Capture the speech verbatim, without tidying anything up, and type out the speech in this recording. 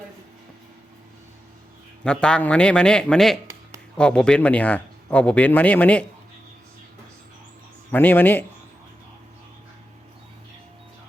หน้าตังมานี่มานี่มานี่ ออกบ่เป็นมานี่ฮะออกบ่เป็นมานี่มานี่ มานี่มานี่